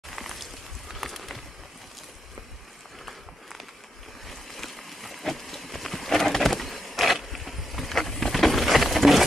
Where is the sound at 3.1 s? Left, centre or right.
Centre.